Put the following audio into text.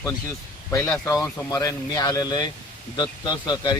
25 पहिल्या श्रावण सोमवार आहे. मी आलेलो आहे दत्त सहकारी.